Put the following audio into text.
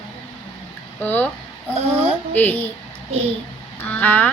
A. A. A. A.